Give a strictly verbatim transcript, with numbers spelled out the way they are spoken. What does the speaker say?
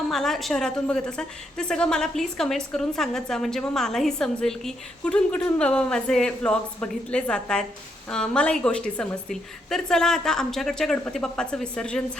मला शहरातून बघत असाल, ते सगळं मला प्लीज कमेंट्स करून सांगत जा, म्हणजे मग मलाही समजेल की कुठून कुठून बाबा माझे व्लॉग्स बघितले जात आहेत, मलाही गोष्टी समजतील. तर चला, आता आमच्याकडच्या गणपती बाप्पाचं विसर्जन.